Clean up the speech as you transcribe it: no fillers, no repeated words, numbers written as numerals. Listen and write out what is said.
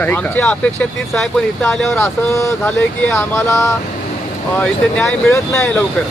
आमची अपेक्षा तीच आहे, पण इथं आल्यावर असं झालंय की आम्हाला इथे न्याय मिळत नाही लवकर.